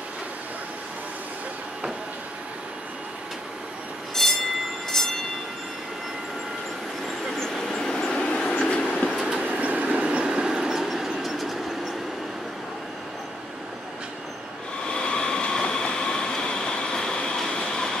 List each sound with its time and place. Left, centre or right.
4.1 s train: centre
7.3 s vehicle: centre
7.9 s train: left
9.5 s train: right; by 10.8 s centre
10.8 s train: centre
14.9 s train: left